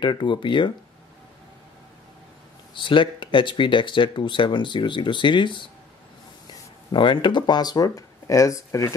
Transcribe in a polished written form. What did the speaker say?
To appear. Select HP DeskJet 2700 series. Now enter the password as written.